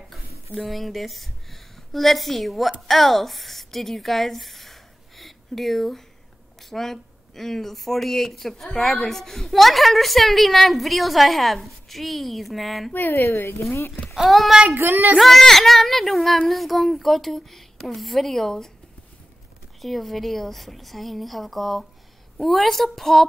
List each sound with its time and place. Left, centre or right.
0.1 s a woman's voice: centre
13.1 s a woman's voice: left
14.1 s speech: centre
14.7 s a child's voice: right
15.1 s speech: centre
19.8 s speech: centre